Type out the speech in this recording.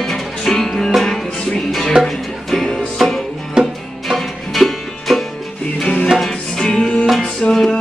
Treat me like a stranger and it feels so rough. Did not stoop so low.